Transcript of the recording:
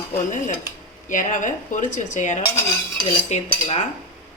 இப்போ வந்து இந்த எறாவை பொரித்து வச்ச எறாவை நம்ம இதில் சேர்த்துக்கலாம்.